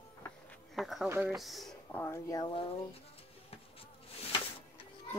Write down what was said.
Her colors are yellow.